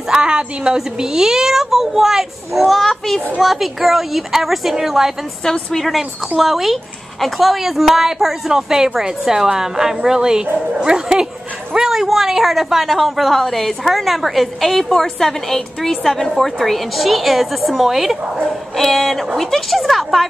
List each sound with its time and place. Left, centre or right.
0.1 s a woman's voice: right
5.4 s a woman's voice: centre
5.9 s a woman's voice: centre